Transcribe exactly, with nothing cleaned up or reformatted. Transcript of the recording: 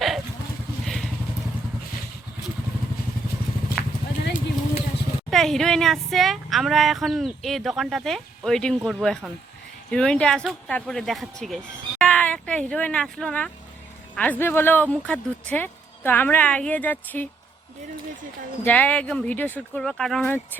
একটা হিরোইন আসছে, আমরা এখন এই দোকানটাতে ওয়েটিং করব। এখন হিরোইনটা আসুক, তারপরে দেখাচ্ছি গেস। একটা হিরোইন আসলো না, আসবে বলে ও মুখ হাত ধুচ্ছে। তো আমরা এগিয়ে যাচ্ছি, যাই একদম ভিডিও শুট করবো, কারণ হচ্ছে।